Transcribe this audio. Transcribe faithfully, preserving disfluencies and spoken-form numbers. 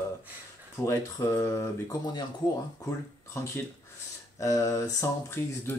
Pour être, euh, mais comme on est en cours, hein, cool, tranquille, euh, sans prise de